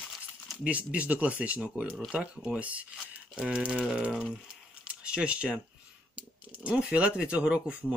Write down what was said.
Більш до класичного кольору, так? Ось. Що ще? Ну, фіолетовий цього року в